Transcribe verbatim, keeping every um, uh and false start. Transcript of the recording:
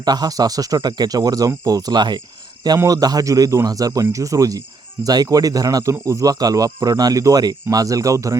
हा सहासष्ट टक्क्याच्या वर जाऊन पोहोचला आहे. त्यामुळं दहा जुलै दोन हजार पंचवीस रोजी जायकवाडी धरणातून उजवा कालवा प्रणालीद्वारे माजलगाव धरण.